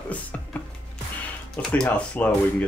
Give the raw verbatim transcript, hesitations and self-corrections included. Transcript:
Let's see how slow we can get.